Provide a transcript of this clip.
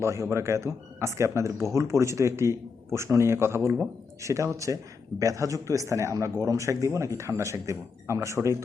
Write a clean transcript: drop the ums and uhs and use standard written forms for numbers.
বারাকাতু। আজকে আপনাদের বহুল পরিচিত একটি প্রশ্ন নিয়ে কথা বলবো। সেটা হচ্ছে, ব্যথাযুক্ত স্থানে আমরা গরম সেক দেব নাকি ঠান্ডা সেক দেব? আমরা সঠিক।